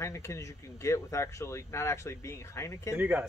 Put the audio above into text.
Heineken as you can get with actually not actually being Heineken. Then you got a